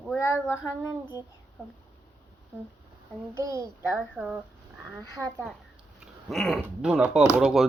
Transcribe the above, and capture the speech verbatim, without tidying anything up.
뭐라고 하는지 음, 안 들려서 안 하자. 눈 아빠가 뭐라고.